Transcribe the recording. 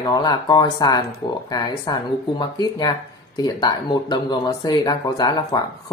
Nó là coin sàn của cái sàn Goku Market nha. Thì hiện tại một đồng GMC đang có giá là khoảng.